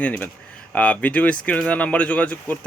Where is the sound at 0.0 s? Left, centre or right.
Centre.